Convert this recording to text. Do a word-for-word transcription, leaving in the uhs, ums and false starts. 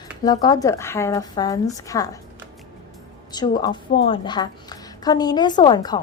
แล้วก็ The Hierophant ค่ะ Two of Wands นะคะ คราวนี้ในส่วนของ